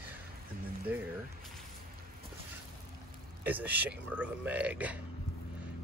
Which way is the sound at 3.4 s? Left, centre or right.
Centre.